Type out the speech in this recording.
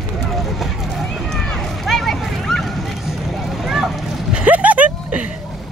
Wait, wait for me.